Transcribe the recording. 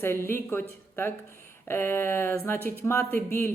Це лікоть, так? Значить, мати біль.